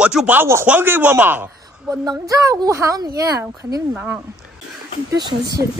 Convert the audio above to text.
我就把我还给我妈。我能照顾好你，我肯定能。你别生气。